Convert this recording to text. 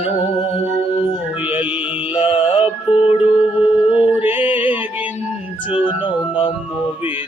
ఎల్లప్పుడూ ఊరేగించును మమ్ము.